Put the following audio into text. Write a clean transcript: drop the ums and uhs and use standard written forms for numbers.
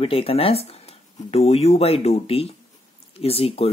Be taken as dou u by dou t is equal.